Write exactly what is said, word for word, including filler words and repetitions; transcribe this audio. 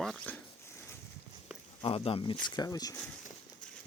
Парк. Адам Міцкевич.